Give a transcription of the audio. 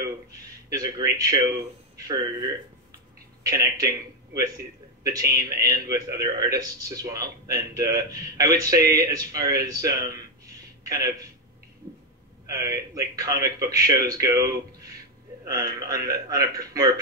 Is a great show for connecting with the team and with other artists as well. And I would say, as far as kind of like comic book shows go, on a more